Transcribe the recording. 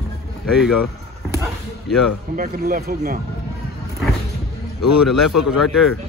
There you go. Yeah. Come back to the left hook now. Ooh, the left hook was right there.